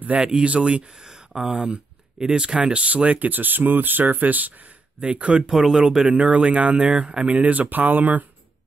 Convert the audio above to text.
That easily. It is kind of slick. It's a smooth surface. They could put a little bit of knurling on there. I mean, it is a polymer.